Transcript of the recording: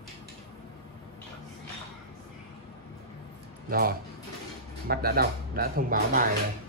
Rồi, mắt đã đọc, đã thông báo bài rồi.